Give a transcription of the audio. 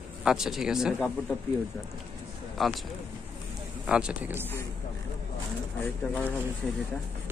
আচ্ছা ঠিক আছে। কাপড়টা পিওর। আচ্ছা আচ্ছা ঠিক আছে। আরেকটা কালার হবে যেটা।